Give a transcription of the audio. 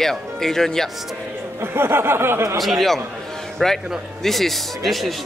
Adrian Yap Chi Leong, right? This is.